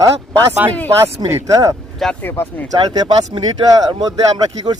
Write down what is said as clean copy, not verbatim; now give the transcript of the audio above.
5 minute, 5 minute, হ্যাঁ। 4 থেকে 5 minute. 4 থেকে 5 মিনিটের মধ্যে আমরা কি করছি?